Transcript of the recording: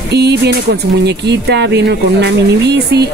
Y viene con su muñequita, viene con una mini bici.